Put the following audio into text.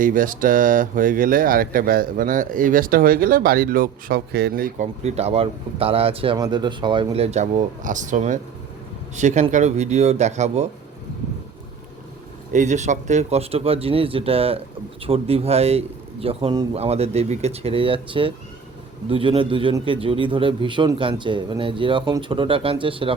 এই ব্যাচটা হয়ে গেলে আরেকটা মানে এই ব্যাচটা হয়ে গেলে বাড়ির লোক সব খেয়ে নিলেই কমপ্লিট। আবার খুব তাড়া আছে আমাদেরও, সবাই মিলে যাব আশ্রমে, সেখানকারও ভিডিও দেখাবো। এই যে সবথেকে কষ্টকর জিনিস যেটা, ছোটদি ভাই যখন আমাদের দেবীকে ছেড়ে যাচ্ছে, দুজনে দুজনকে জড়িয়ে ধরে ভীষণ কাঁদছে, মানে যেরকম ছোটোটা কাঁদছে সেরকম।